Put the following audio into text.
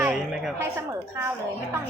เลยใช่ไหมครับ ให้เสมอข้าวเลยไม่ต้อง